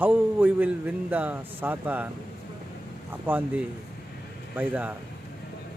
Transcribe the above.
How we will win the Satan upon the by the.